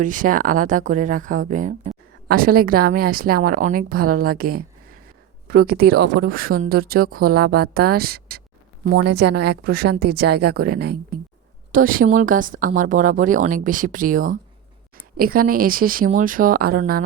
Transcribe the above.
সরিষা আলাদা করে রাখা হবে। আসলে গ্রামে আসলে আমার অনেক ভালো লাগে। প্রকৃতির অপরূপ সৌন্দর্য, খোলা বাতাস মনে যেন এক প্রশান্তির জায়গা করে নেয়। তো শিমুল গাছ আমার বরাবরই অনেক বেশি প্রিয়। এখানে এসে শিমুল সহ আরও নানা।